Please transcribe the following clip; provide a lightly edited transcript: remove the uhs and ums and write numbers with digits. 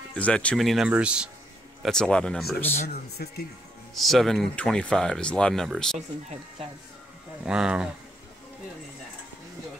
Is that too many numbers? That's a lot of numbers. 750. 725 is a lot of numbers. Wow. We don't need that. We can go.